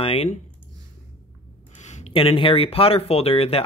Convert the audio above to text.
And in Harry Potter folder that